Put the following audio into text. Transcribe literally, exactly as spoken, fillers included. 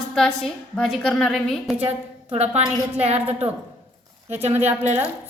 मस्त अशी भाजी करणार आहे मी. ह्याच्यात थोडं पाणी घेतलं आहे अर्धा टोप. ह्याच्यामध्ये आपल्याला.